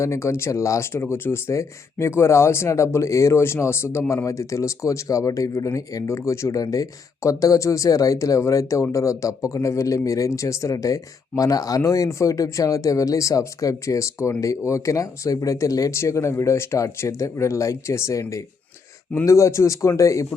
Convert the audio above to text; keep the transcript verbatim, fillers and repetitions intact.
కొంచెం లాస్ట్ వరకు చూస్తే మీకు రావాల్సిన డబ్బులు ఏ రోజున వస్తుందో మనమైతే తెలుసుకోవచ్చు. కాబట్టి ఈ వీడియోని ఎండ్ వరకు చూడండి. కొత్తగా చూసే రైతులు ఎవరైతే ఉంటారో తప్పకుండా వెళ్ళి మీరేం చేస్తారంటే మన అను info YouTube channel అయితే వెళ్ళి సబ్స్క్రైబ్ చేసుకోండి, ఓకేనా? సో ఇప్పుడైతే లేట్ చేయకుండా వీడియో స్టార్ట్ చేద్దాం. వీడియో లైక్ చేసేయండి. ముందుగా చూసుకుంటే ఇప్పుడు.